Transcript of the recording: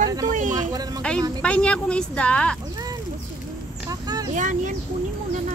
Ito eh. Ay, pahingi akong isda. Yan, yan, kunin mo na.